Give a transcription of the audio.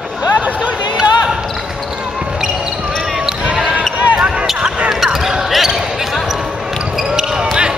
ガード一人でいいよ。